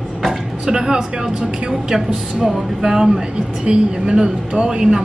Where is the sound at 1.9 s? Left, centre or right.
Centre.